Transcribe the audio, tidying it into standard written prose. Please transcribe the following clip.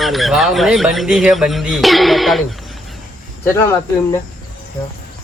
વાવ નહીં, બંદી છે બંદી. બતાડ્યું. કેટલામાં આપ્યું એમને?